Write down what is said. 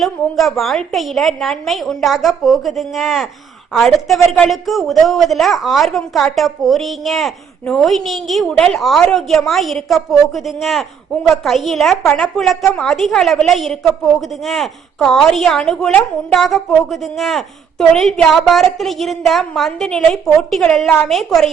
உங்க வாழ்க்கையில நன்மை உண்டாக போகுதுங்க. அடுத்தவர்களுக்கு உதவுவதில் ஆர்வம் காட்ட போறீங்க. நோய் நீங்கி உடல் ஆரோக்கியமா இருக்க போகுதுங்க. உங்க கையில பணப்புழக்கம் அதிக அளவுல இருக்க போகுதுங்க. காரிய அனுகூலம் உண்டாக போகுதுங்க. தொழில் வியாபாரத்துல இருந்த மந்த நிலை போட்டிகள் எல்லாமே குறைய.